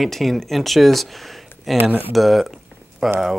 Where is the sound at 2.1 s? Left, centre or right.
Centre.